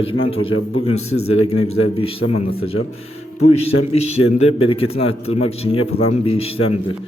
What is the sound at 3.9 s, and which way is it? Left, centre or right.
A man's voice, left.